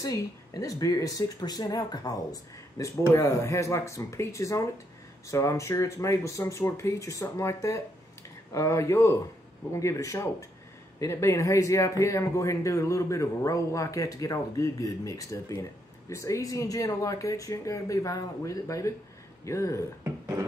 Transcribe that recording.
And this beer is 6% alcohols. This boy has like some peaches on it, so I'm sure it's made with some sort of peach or something like that. Yeah, we're gonna give it a shot. And it being a hazy IPA, I'm gonna go ahead and do a little bit of a roll like that to get all the good good mixed up in it. Just easy and gentle like that. You ain't gotta be violent with it, baby. Yeah.